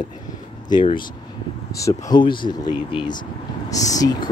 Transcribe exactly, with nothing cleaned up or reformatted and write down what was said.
There's supposedly these secret